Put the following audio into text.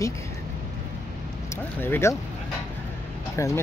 Peek. All right, there we go. Transmission.